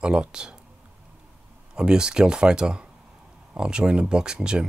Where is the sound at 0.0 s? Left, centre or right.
Centre.